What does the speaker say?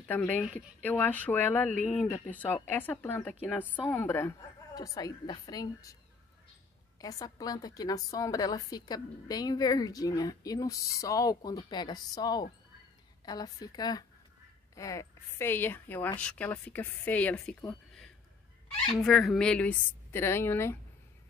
Também que eu acho ela linda, pessoal. Essa planta aqui na sombra, deixa eu sair da frente. Essa planta aqui na sombra, ela fica bem verdinha. E no sol, quando pega sol, ela fica feia. Eu acho que ela fica feia, ela fica um vermelho estranho, né?